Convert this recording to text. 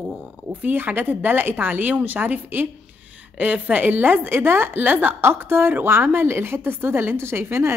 وفي حاجات اتدلقت عليه ومش عارف إيه، فاللزق ده لزق أكتر وعمل الحتة السوداء اللي انتوا شايفينها.